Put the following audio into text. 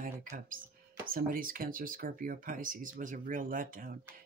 Knight of Cups. Somebody's Cancer, Scorpio, Pisces was a real letdown.